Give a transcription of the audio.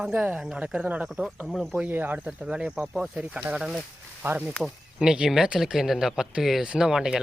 வாங்க, நடக்கிறது நடக்கட்டும், நம்மளும் போய் அடுத்தடுத்த வேலையை பார்ப்போம். சரி, கடகடன்னு ஆரம்பிப்போம். இன்றைக்கி மேய்ச்சலுக்கு இந்த 10 சின்ன வாண்டைகள்.